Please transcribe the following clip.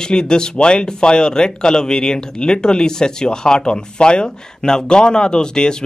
This wildfire red color variant literally sets your heart on fire. Now gone are those days.